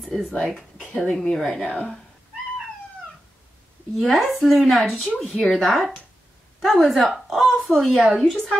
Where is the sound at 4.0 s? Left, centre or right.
Centre.